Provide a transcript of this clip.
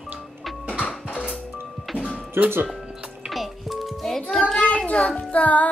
上手。ちょっと。